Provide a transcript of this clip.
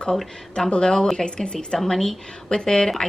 Code down below. You guys can save some money with it. I